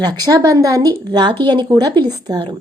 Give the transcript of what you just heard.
రక్షాబంధాన్ని రాఖీ అని కూడా పిలుస్తారు.